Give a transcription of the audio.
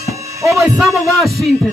Ovo je samo vaš interes.